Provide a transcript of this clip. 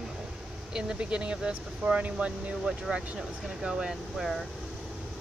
In the beginning of this, before anyone knew what direction it was going to go in, where